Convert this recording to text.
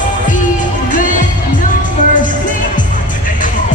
Event number 6.